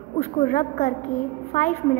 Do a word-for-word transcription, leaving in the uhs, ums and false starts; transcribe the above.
उसको रब करके फाइव मिनट।